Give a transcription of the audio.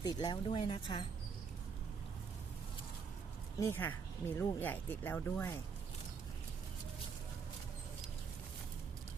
ติดแล้วด้วยนะคะ นี่ค่ะ มีลูกใหญ่ติดแล้วด้วย